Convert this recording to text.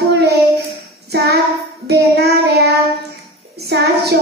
पुढे साथ देणाऱ्या सात.